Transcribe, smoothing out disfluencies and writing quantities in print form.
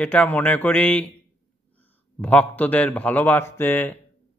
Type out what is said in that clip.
এটা মনে করেই ভক্তদের ভালোবাসতে।